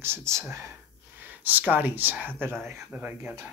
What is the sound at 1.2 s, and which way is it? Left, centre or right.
Speech, right.